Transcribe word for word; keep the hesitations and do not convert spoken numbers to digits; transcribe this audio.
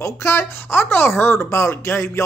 Okay? I done heard about a game y'all.